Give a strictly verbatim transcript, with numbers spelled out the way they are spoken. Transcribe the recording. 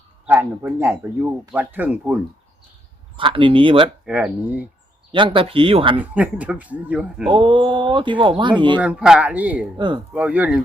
พระน่ะเพิ่นใหญ่ไปอยู่วัดเทิงพุ่น พระนี่หนีเบิด เออนี้ ยังแต่ผีอยู่หัน จะผีอยู่หั่น โอ้ที่บอกมานี่ มันบ่แม่นพระนี่ เออ เว้าอยู่นี่